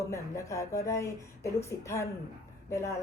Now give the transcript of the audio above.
มแหม่มนะคะก็ได้เป็นลูกศิษย์ท่านเวลา